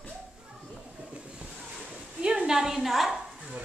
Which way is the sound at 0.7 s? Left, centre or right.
Centre.